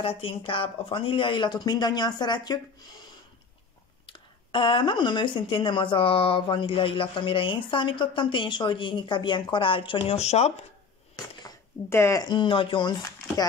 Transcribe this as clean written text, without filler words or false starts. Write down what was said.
Szeret inkább a vanília illatot, mindannyian szeretjük. Megmondom őszintén, nem az a vanília illat, amire én számítottam, tény is, hogy inkább ilyen karácsonyosabb, de nagyon.